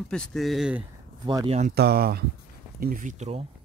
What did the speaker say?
Peste varianta in vitro.